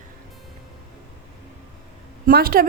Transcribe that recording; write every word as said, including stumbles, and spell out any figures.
মাছটা।